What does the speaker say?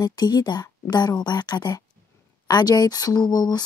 Тиги да дароо байкады. Ажайып сулуу болбосо.